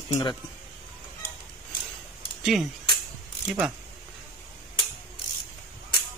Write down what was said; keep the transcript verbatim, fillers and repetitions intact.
Rat. Sige. Sige pa.